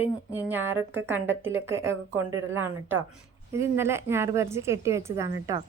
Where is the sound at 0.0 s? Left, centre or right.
Centre.